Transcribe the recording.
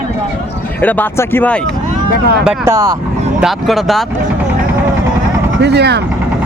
এটা বাচ্চা কি ভাই? বেটা। দাঁত কটা দাঁত? ফ্রিজিয়ান।